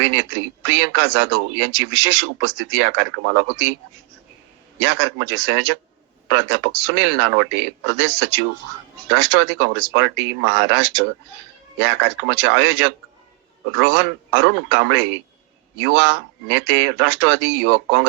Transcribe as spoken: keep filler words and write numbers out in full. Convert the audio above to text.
अभिनेत्री प्रियंका जाधव यांची विशेष उपस्थिती या कार्यक्रमाला होती. या कार्यक्रमाचे संयोजक प्राध्यापक सुनील नानवटे, प्रदेश सचिव, राष्ट्रवादी काँग्रेस पार्टी महाराष्ट्र. या कार्यक्रमाचे आयोजक रोहन अरुण कांबळे, युवा नेते, राष्ट्रवादी युवक काँग्रेस.